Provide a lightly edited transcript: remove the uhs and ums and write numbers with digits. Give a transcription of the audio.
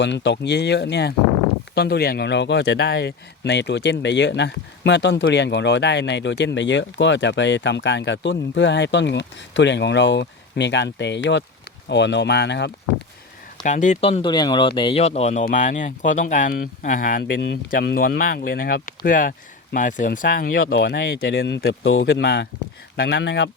ฝนตกเยอะๆเนี่ย ต้นทุเรียนของเราก็จะได้ไนโตรเจนไปเยอะนะ เมื่อต้นทุเรียนของเราได้ไนโตรเจนไปเยอะ ก็จะไปทำการกระตุ้นเพื่อให้ต้นทุเรียนของเรามีการเตะยอดอ่อนออกมานะครับ การที่ต้นทุเรียนของเราเตะยอดอ่อนออกมาเนี่ยก็ต้องการอาหารเป็นจำนวนมากเลยนะครับ เพื่อมาเสริมสร้างยอดอ่อนให้เจริญเติบโตขึ้นมา ดังนั้นนะครับ